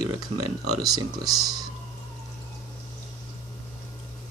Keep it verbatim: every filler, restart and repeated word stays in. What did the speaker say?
Recommend Otocinclus.